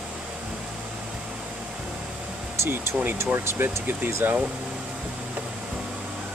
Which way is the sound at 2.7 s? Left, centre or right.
Right.